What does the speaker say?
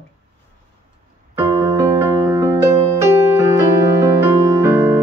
(no speech)